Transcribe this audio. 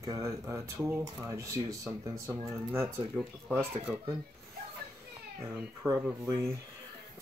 Tool. I just used something similar than that to get the plastic open. Probably.